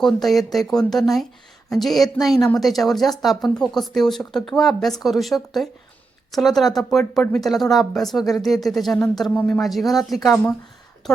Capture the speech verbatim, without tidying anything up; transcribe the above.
कोणतं येतं आहे, कोणतं नाही. आणि जे येत नाही ना, मग त्याच्यावर जास्त आपण फोकस देऊ शकतो किंवा अभ्यास करू शकतो आहे. चला तर आता पटपट मी त्याला थोडा अभ्यास वगैरे देते. त्याच्यानंतर मग मी माझी घरातली कामं. थोडा.